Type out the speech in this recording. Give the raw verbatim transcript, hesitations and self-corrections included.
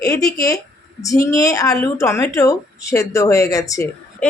এইদিকে ঝিঙে, আলু, টমেটো সেদ্ধ হয়ে গেছে।